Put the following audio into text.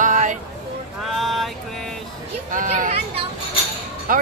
Hi. Hi, Krish. You put your hand down. How